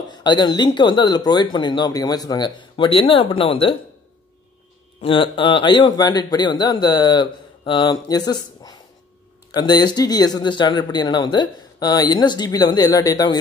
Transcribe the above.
அதுக்கான லிங்க்கை வந்து அதில் ப்ரொவைட் பண்ணியிருந்தோம் அப்படிங்கிற மாதிரி சொல்கிறாங்க. பட் என்ன அப்படின்னா வந்து IMF mandate படி வந்து அந்த SDDS வந்து ஸ்டாண்டர்ட் படி என்னன்னா வந்து NSDBயில் வந்து எல்லா டேட்டாவும்.